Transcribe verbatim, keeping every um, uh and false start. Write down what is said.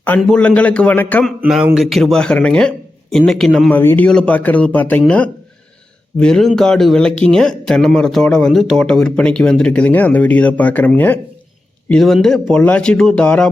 அன்புள்ளங்களுக்கு வணக்கம். நான் உங்கள் கிருபாகரனுங்க. இன்றைக்கி நம்ம வீடியோவில் பார்க்குறது பார்த்தீங்கன்னா வெறுங்காடு விளக்கிங்க தென்னை மரத்தோட வந்து தோட்டம் விற்பனைக்கு வந்திருக்குதுங்க. அந்த வீடியோ தான் பார்க்குறோங்க. இது வந்து பொள்ளாச்சி டு தாரா.